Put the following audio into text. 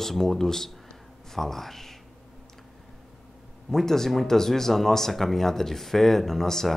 Mudos falar. Muitas e muitas vezes a nossa caminhada de fé, na nossa